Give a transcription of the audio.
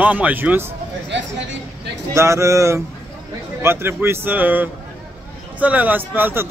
Am ajuns, dar va trebui să le las pe altă.